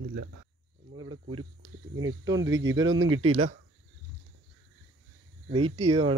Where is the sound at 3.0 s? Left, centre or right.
Right.